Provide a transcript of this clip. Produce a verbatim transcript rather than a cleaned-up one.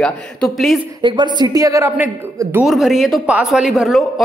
तो प्लीज एक बार सिटी अगर आपने दूर भरी है तो पास वाली भर लो।